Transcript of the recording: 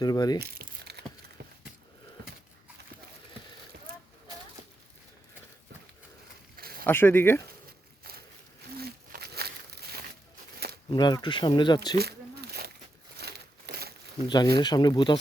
বাড়ি। আসো এদিকে, আমরা আর একটু সামনে যাচ্ছি, জানি না সামনে ভূত আছে।